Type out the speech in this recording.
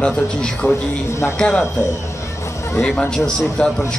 Ona totiž chodí na karate. Její manžel se jí ptal, proč